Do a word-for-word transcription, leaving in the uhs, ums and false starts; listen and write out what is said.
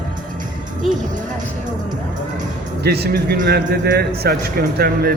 İyi gidiyor, her şey yolunda. Geçtiğimiz günlerde de Selçuk Yöntem ve